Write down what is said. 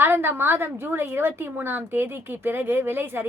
கடந்த மாதம் ஜூலை 23ஆம் தேதிக்கு பிறகு விலை